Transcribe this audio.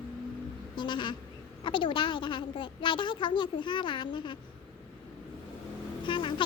เนี่ยนะคะเอาไปดูได้นะคะเพื่อนๆรายได้เขาเนี่ยคือ 5 ล้านนะคะ 5 ล้านภาย